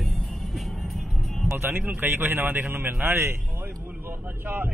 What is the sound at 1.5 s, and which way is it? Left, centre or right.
A man's voice, right.